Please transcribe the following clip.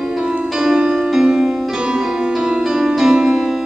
(no speech)